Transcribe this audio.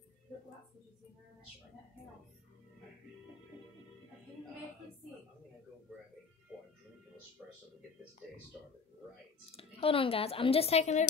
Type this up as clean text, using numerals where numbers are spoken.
Put light switches in there in that house. I can't even sick. I'm gonna go grab a quadruple espresso to get this day started right. Hold on, guys. I'm just taking it.